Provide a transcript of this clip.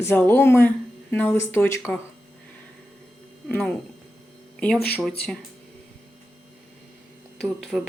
Заломи на листочках. Ну, я в шоці. Тут ви